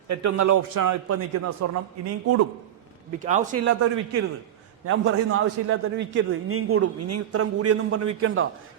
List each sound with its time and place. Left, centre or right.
0.1 s a man's voice: right
1.0 s a man's voice: right
3.2 s a man's voice: centre